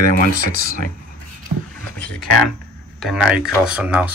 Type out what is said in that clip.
And then once it's like as much as you can, then now you could also now